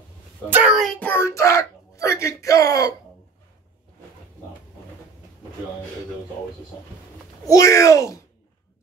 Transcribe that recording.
TerrellBird.freaking com. No, my feeling is it was always the same. Will.